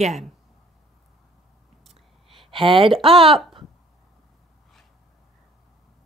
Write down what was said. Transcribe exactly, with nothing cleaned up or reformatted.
Again. Head up.